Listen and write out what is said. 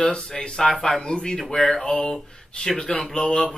Just a sci-fi movie to where, oh, ship is gonna blow up.